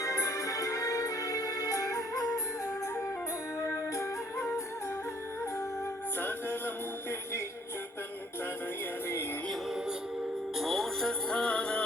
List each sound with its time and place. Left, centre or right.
0.0 s music: left
3.6 s music: left
6.1 s music: left
10.6 s music: centre
11.3 s music: centre